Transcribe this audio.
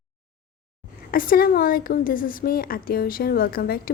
Assalamu alaikum, this is me Atiya Hossain. Welcome back to